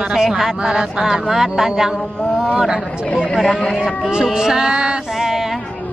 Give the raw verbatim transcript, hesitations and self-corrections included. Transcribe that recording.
Sehat, waras, selamat, panjang umur, murah rezeki, Sukses. Sukses.